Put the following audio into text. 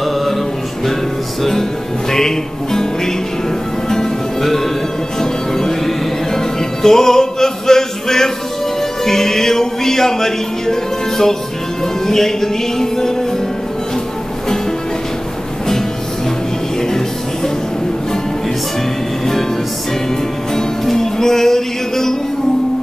Os meses, O tempo corria, o tempo corria, e todas as vezes que eu via a Maria sozinha e menina, dizia-lhe assim, dizia-lhe assim: Maria da Luz.